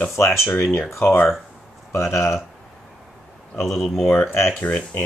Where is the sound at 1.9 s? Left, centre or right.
Left.